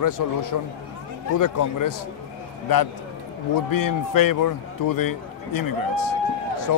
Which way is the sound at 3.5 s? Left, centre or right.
Left.